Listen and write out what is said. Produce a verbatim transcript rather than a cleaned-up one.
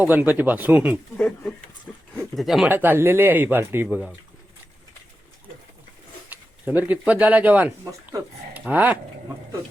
गणपतीपासून त्याच्यामुळे चाललेली आहे ही पार्टी बघा. समीर, कितपत झाला जवान? मस्त. हा. मस्त.